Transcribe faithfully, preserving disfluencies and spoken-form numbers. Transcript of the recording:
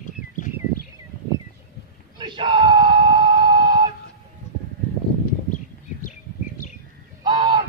Nishan!